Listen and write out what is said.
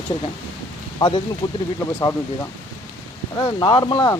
வச்சுருக்கேன். அது எதுன்னு கொடுத்துட்டு வீட்டில் போய் சாப்பிட வேண்டியதுதான். அதாவது நார்மலாக.